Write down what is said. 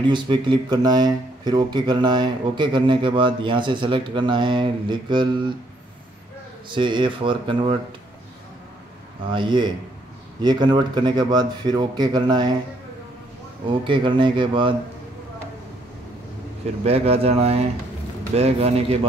Radius पे click करना है, फिर ओके करना है। ओके करने के बाद यहाँ से सेलेक्ट करना है लीगल से A4 convert, हाँ ये कन्वर्ट करने के बाद फिर ओके करना है। ओके करने के बाद फिर बैक आ जाना है। बैक आने के बाद।